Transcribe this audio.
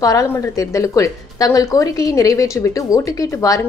பாராளுமன்ற தேர்தலுக்குள் தங்கள் கோரிக்கையை நிறைவேற்றிவிட்டு ஓட்டு கேட்டு வாருங்கள்.